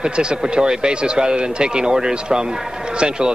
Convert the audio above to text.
Participatory basis rather than taking orders from central.